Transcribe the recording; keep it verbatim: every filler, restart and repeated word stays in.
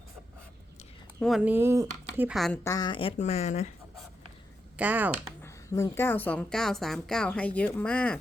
งวดนี้ที่ผ่านตาแอดมานะ เก้า หนึ่งเก้าสองเก้าสามเก้าให้เยอะมาก